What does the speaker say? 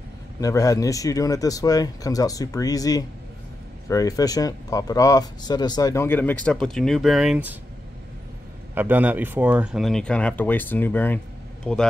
Never had an issue doing it this way. Comes out super easy, very efficient. Pop it off, set it aside. Don't get it mixed up with your new bearings. I've done that before, and then you kind of have to waste a new bearing. Pull that.